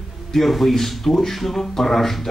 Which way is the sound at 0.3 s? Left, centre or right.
Centre.